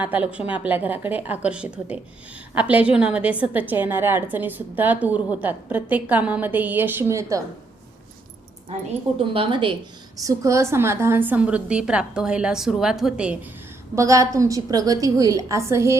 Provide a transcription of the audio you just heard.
माता लक्ष्मी आपल्या घराकडे आकर्षित होते. आपल्या जीवनामध्ये सततच्या येणाऱ्या अडचणीसुद्धा दूर होतात. प्रत्येक कामामध्ये यश मिळतं आणि कुटुंबामध्ये सुख, समाधान, समृद्धी प्राप्त व्हायला सुरुवात होते. बघा, तुमची प्रगती होईल असं हे.